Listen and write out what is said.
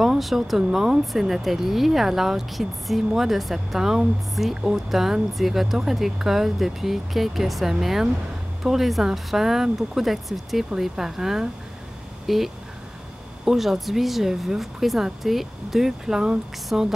Bonjour tout le monde, c'est Nathalie. Alors, qui dit mois de septembre, dit automne, dit retour à l'école depuis quelques semaines. Pour les enfants, beaucoup d'activités pour les parents. Et aujourd'hui, je veux vous présenter deux plantes qui sont